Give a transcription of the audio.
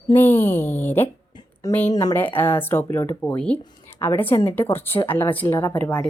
നേരെ മെയിൻ നമ്മുടെ സ്റ്റോപ്പിലോട്ട് പോയി. അവിടെ ചെന്നിട്ട് കുറച്ച് അല്ലറ ചില്ലറ പരിപാടി.